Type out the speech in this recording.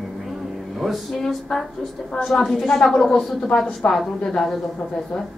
Minus. Minus 440. Și am amplificat acolo cu 144 deodată, domn profesor.